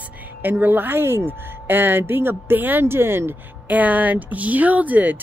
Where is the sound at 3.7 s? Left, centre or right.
Right.